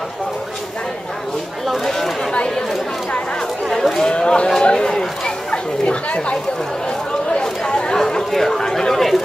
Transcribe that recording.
เราไม่ได้ไปเดียว